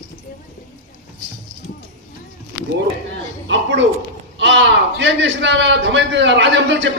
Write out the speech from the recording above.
అప్పుడు ఆ ఏం చేసిన దమయంతి రాజహంసలు చెప్పిన.